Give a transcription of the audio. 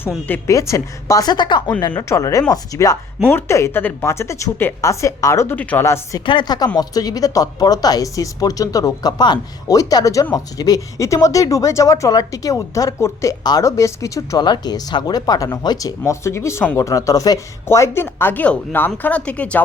শুনতে পেয়েছেন পাশে থাকা অন্যান্য ট্রলারের মৎস্যজীবীরা। মুহূর্তে তাদের বাঁচাতে ছুটে আসে আরও দুটি ট্রলার। সেখানে থাকা মৎস্যজীবীদের তৎপরতায় শেষ পর্যন্ত রক্ষা পান ওই 13 জন মৎস্যজীবী। ইতিমধ্যেই ডুবে যাওয়া ট্রলারটিকে উদ্ধার করতে আরও বেশ কিছু ট্রলারকে সাগরে পাঠানো হয়েছে মৎস্যজীবী সংগঠনের তরফে। কয়েকদিন আগেও নামখানা থেকে যাওয়া।